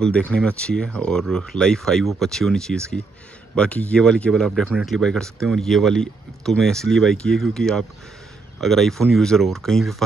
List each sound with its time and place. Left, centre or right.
0.3 s speech: centre